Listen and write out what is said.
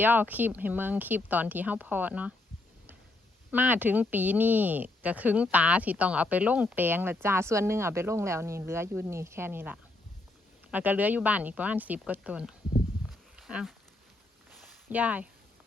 ดี๋ยวเอาคลิปให้เบิ่ง คลิปตอนที่เฮาเพาะเนาะ มาถึงปีนี้ก็ถึงตาที่ต้องเอาไปลงแปลงแล้วจ้า ส่วนหนึ่งเอาไปลงแล้วนี่ เหลืออยู่นี่แค่นี้ละ แล้วก็เหลืออยู่บ้านอีกประมาณ 10 กว่าต้น อ้าว ยาย